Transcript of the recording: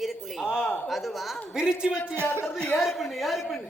இருக்குளி. அதுவா? விரிச்சு வச்சு ஏத்துறது ஏறு பின்னு, ஏறு பின்னு.